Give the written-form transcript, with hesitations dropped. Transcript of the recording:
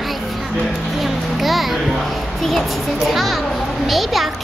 I felt feeling good to get to the top. Maybe I'll.